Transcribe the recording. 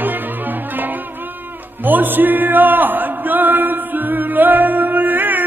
O siyah gözleri.